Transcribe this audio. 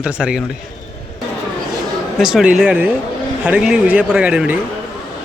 ಸಾರಿಗೆ ನೋಡಿ. ನೆಕ್ಸ್ಟ್ ನೋಡಿ, ಇಲ್ಲಿ ಗಾಡಿ ಹಡಗಲಿ ವಿಜಯಪುರ ಗಾಡಿ ನೋಡಿ.